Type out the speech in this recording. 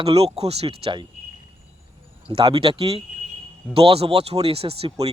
1 লক্ষ সিট চাই। দাবিটা কি? 10 বছর এসএসসি পরীক্ষা।